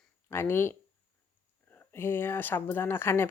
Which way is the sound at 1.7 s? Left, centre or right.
Left.